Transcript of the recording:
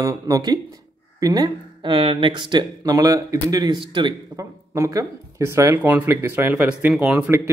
നോക്കി. പിന്നെ നെക്സ്റ്റ് നമ്മൾ ഇതിന്റെ ഒരു ഹിസ്റ്ററി. അപ്പം നമുക്ക് ഇസ്രായേൽ ഫലസ്തീൻ കോൺഫ്ലിക്റ്റിൽ.